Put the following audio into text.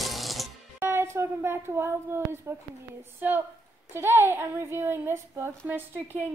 Guys, welcome back to Wild Willie's Book Reviews. So, today I'm reviewing this book, Mr. King.